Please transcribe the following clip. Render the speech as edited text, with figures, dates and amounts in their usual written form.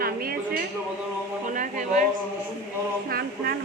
নামিয়েছে, ওনাকে এবার স্নান ফ্নান।